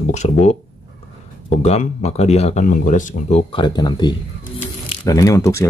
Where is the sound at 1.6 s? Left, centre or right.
Left.